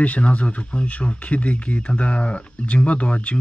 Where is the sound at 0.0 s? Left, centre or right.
Left.